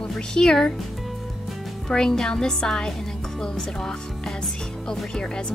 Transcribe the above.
Over here, bring down this eye and then close it off as over here as